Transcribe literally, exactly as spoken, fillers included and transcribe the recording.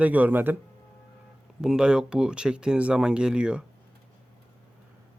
Görmedim. Bunda yok. Bu çektiğiniz zaman geliyor.